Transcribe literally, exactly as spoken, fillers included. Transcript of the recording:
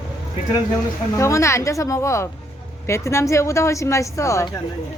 베트남 새우는 살만 병원에 앉아서 먹어. 베트남 새우보다 훨씬 맛있어. 맛이 안 나지.